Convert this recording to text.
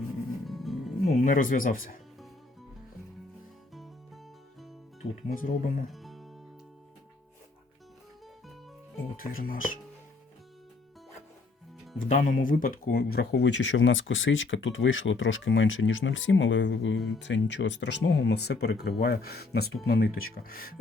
ну, не розв'язався. Тут ми зробимо отвір наш. В даному випадку, враховуючи, що в нас косичка, тут вийшло трошки менше, ніж 0,7, але це нічого страшного, у нас все перекриває наступна ниточка.